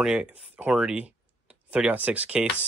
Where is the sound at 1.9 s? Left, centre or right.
Right.